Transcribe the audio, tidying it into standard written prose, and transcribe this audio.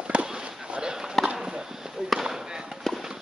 あれ。